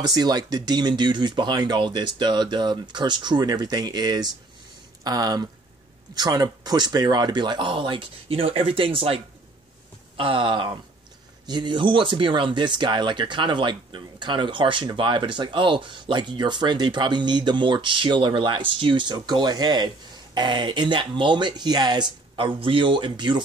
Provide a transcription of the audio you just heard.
Obviously, like, the demon dude who's behind all this, the cursed crew and everything, is trying to push Beira to be like, oh, like, you know, everything's like, who wants to be around this guy? Like, you're kind of harsh in the vibe, but it's like, oh, like, your friend, they probably need the more chill and relaxed you, so go ahead. And in that moment, he has a real and beautiful